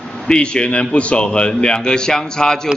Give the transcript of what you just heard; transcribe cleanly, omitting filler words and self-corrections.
力学能不守恒，两个相差就。